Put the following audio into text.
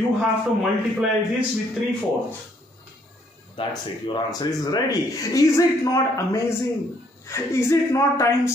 You have to multiply this with 3/4. That's it. Your answer is ready. Is it not amazing? Is it not time?